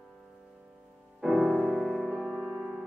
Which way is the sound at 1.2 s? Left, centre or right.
Centre.